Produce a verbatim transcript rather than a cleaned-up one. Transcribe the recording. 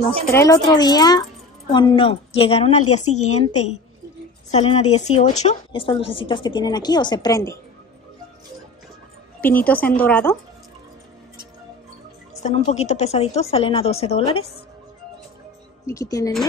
Mostré el otro día o no, llegaron al día siguiente. Salen a dieciocho. Estas lucecitas que tienen aquí o se prende. Pinitos en dorado. Están un poquito pesaditos, salen a doce dólares. Aquí tienen